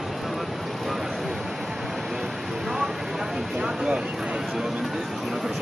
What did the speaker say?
Intelectual, deportivamente, es una persona.